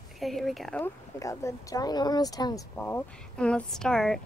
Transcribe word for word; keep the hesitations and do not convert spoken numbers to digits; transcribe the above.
Okay, here we go. We got the ginormous tennis ball, and let's start.